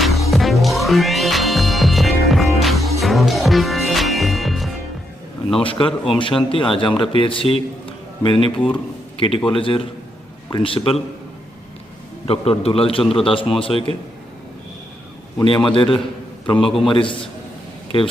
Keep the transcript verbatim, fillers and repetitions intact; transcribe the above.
নমস্কার, ওম শান্তি। আজ আমরা পেয়েছি মেদিনীপুর কেটি কলেজের প্রিন্সিপাল ডক্টর দুলাল চন্দ্র দাস মহাশয়কে। উনি আমাদের ব্রহ্মাকুমারীকে।